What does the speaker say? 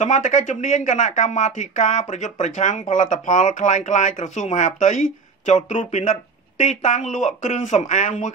សមត្ថកិច្ចជំនាញគណៈកម្មាធិការប្រយុទ្ធប្រឆាំងផលិតផលក្លែងក្លាយក្រសួងមហាផ្ទៃចុះត្រួតពិនិត្យទីតាំងលក់គ្រឿងសម្អាងមួយ។